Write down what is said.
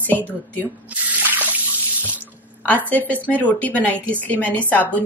से ही धोती हूँ। आज सिर्फ इसमें रोटी बनाई थी इसलिए मैंने साबुन।